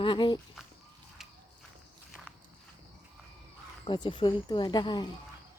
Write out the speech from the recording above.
กว่าจะฟื้นตัวได้